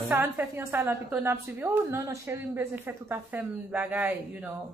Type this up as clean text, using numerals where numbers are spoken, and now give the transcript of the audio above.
Sa ann fè fiyansay lan pito, n ap swiv. Oh, non, non, cheri, m bezwen fè tout afè m bagay, you know.